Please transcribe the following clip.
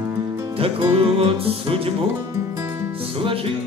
Такую вот судьбу сложил.